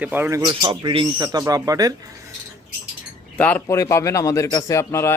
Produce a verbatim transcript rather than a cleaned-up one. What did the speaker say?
পারবেন। এগুলো সব breeding set up লাভবার্ডের। তারপরে পাবেন আমাদের কাছে আপনারা।